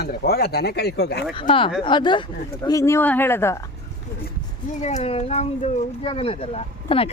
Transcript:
ಅಂದ್ರೆ ಹೋಗ ದನ ಕಾಯ್ಕ್ ಹೋಗ. ಹಾಂ, ಅದು ಈಗ ನೀವು ಹೇಳೋದು. ಈಗ ನಮ್ದು ಉದ್ಯೋಗನದಲ್ಲ. ದನ.